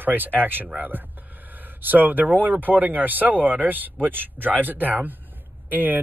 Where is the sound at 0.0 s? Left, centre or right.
Right.